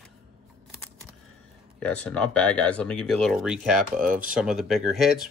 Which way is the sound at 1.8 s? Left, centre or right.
Centre.